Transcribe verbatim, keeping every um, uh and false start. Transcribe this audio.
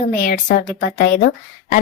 ಮೇ ಎರಡ್ ಸಾವಿರದ ಇಪ್ಪತ್ತೈದು.